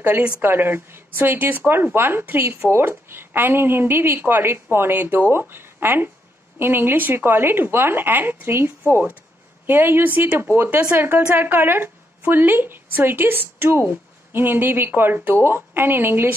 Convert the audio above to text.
Is colored. So it is called 1 3/4, and in Hindi we call it pone do, and in English we call it 1 3/4. Here you see the both the circles are colored fully, so it is 2. In Hindi we call do and in English